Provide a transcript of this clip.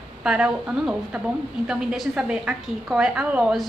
para o ano novo, tá bom? Então me deixem saber aqui qual é a loja.